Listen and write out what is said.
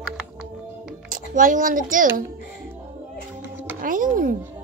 What do you want to do? I don't.